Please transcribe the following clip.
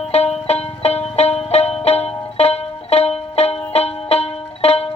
(no speech)